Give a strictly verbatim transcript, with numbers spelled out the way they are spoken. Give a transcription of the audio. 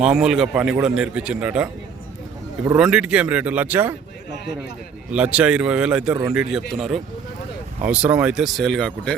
మామూలుగా పని కూడా నేర్పించిండట. ఇప్పుడు రెండింటికి ఏం రేటు? లక్ష లక్ష ఇరవై వేలు అయితే రెండింటి చెప్తున్నారు. అవసరం అయితే సేల్ కాకుంటే.